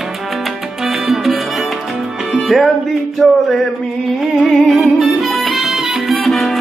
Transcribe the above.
Te han dicho de mí.